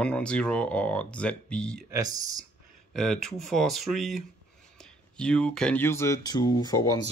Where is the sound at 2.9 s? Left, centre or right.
Centre.